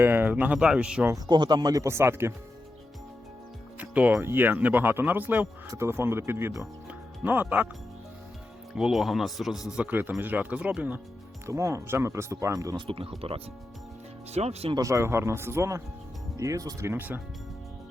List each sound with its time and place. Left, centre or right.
0.0 s speech: right; by 1.0 s centre
1.3 s speech: right
1.8 s speech: right
3.8 s music: right
4.2 s speech: right
5.6 s speech: right
6.8 s music: right
8.7 s speech: centre
9.7 s speech: right
11.4 s speech: right
14.8 s speech: right
16.4 s speech: right
16.8 s speech: right